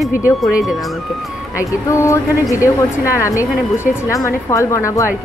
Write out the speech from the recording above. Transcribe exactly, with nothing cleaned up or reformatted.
Video করেই দেবে আমাকে আর কি। তো এখানে ভিডিও করছিল আর আমি এখানে বসেছিলাম, মানে ফল বানাবো আর কি।